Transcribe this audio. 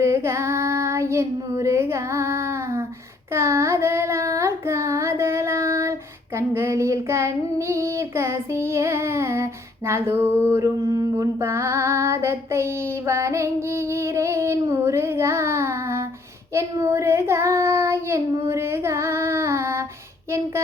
முருகா என் முருகா, காதலால் காதலால் கண்களில் கண்ணீர் கசிய நாள்தோறும் உன் பாதத்தை வணங்குகிறேன் முருகா. என் முருகா என் முருகா என்.